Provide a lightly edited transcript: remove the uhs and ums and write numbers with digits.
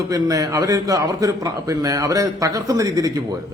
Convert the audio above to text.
പിന്നെ അവർക്കൊരു പിന്നെ അവരെ തകർക്കുന്ന രീതിയിലേക്ക് പോകരുത്.